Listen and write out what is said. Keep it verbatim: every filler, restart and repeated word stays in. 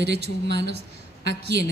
Derechos Humanos a quienes.